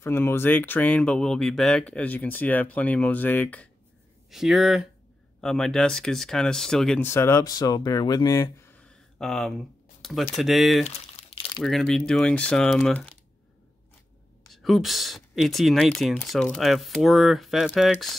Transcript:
From the Mosaic train, but we'll be back. As you can see, I have plenty of Mosaic here. My desk is kind of still getting set up, so bear with me. But today we're going to be doing some Hoops 18-19. So I have 4 Fat Packs.